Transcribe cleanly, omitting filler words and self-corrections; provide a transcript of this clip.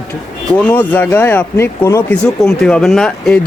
কোনো জায়গায় আপনি কোনো কিছু কমতি পাবেন না এই।